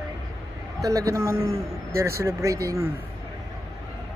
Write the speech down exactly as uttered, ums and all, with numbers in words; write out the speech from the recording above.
Talaga naman they're celebrating.